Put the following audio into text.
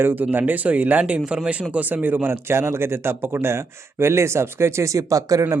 జరుగుతుందండి. సో ఇలాంటి ఇన్ఫర్మేషన్ కోసం మీరు మన ఛానల్కి అయితే తప్పకుండా వెళ్ళి సబ్స్క్రైబ్ చేసి పక్కనున్న.